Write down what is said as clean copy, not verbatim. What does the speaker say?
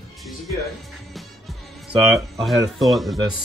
She's a go. So I had a thought that this